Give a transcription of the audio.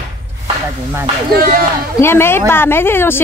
Nghe mấy bà mấy thì.